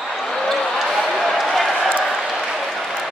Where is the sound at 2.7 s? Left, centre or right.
Centre.